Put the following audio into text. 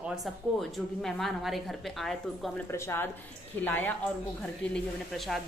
और सबको जो भी मेहमान हमारे घर पे आए तो उनको हमने प्रसाद खिलाया और उनको घर के लिए भी हमने प्रसाद।